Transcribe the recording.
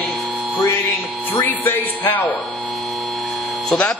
Creating three-phase power. So that